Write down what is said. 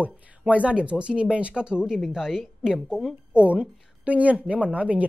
Ngoài ra điểm số Cinebench các thứ thì mình thấy điểm cũng ổn. Tuy nhiên nếu mà nói về nhiệt